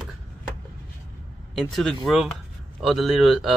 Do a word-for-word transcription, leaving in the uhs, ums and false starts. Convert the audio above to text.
Into the groove of the little uh,